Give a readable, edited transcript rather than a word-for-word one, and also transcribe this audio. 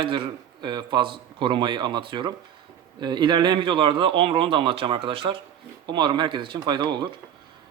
Faz korumayı anlatıyorum. İlerleyen videolarda da Omron'u da anlatacağım arkadaşlar. Umarım herkes için faydalı olur.